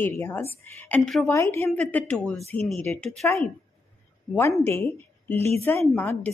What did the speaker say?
Areas and provide him with the tools he needed to thrive. One day, Lisa and Mark